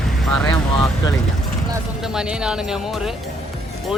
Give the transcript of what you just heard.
പറയാൻ വാക്കുകളില്ല. നമ്മളെ സ്വന്തം അനിയനാണ് നെമൂർ.